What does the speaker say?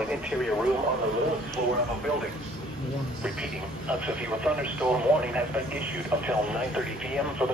Interior room on the lowest floor of a building. Repeating, a severe thunderstorm warning has been issued until 9:30 p.m. for the